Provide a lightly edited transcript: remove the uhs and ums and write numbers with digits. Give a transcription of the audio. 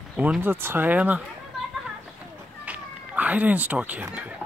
Under træerne. Ej, det er en stor kæmpe.